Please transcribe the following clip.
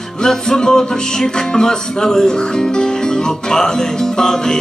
Надсмотрщик мостовых. Ну падай, падай.